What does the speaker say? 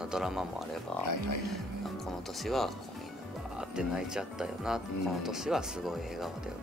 ドラマもあれば、この年はこうみんなわーって泣いちゃったよな、この年はすごい笑顔で。